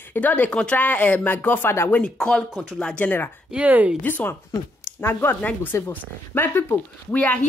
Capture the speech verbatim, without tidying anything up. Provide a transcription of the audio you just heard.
E don dey control uh, my godfather when he call Controller General. Yeah, this one. Hmm. Na God na go save us. My people, we are here.